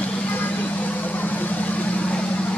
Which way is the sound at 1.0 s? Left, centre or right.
Left.